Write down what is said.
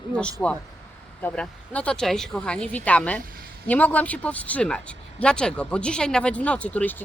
Na szkło. Dobra. No to cześć, kochani, witamy. Nie mogłam się powstrzymać. Dlaczego? Bo dzisiaj nawet w nocy turyści